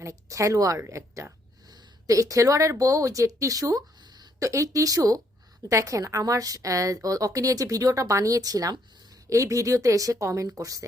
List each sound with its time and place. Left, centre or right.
0.0 s a woman's voice: right
4.0 s a sound: right
4.4 s a woman's voice: right